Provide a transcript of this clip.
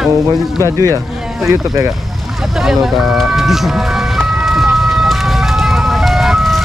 Oh, baju ya? Untuk YouTube ya, Kak? Halo, Kak.